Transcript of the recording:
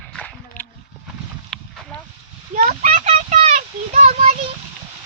यो काय करता? मोदी.